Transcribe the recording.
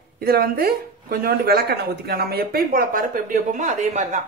இதில் வந்து கொஞ்சோண்டு விளக்கெண்ணெய் ஊற்றிக்கலாம். நம்ம எப்பயும் போல பருப்பு எப்படி வைப்போமோ அதே மாதிரி தான்.